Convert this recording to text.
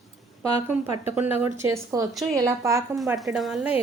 పాకం పట్టకుండా కూడా చేసుకోవచ్చు. ఇలా పాకం పట్టడం వల్ల.